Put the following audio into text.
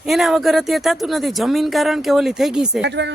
એના વગર અત્યારે થતું નથી જમીન, કારણ કે ઓલી થઈ ગઈ છે. કાઢવાનું.